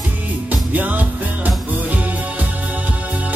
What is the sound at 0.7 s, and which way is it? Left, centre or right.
Music, right.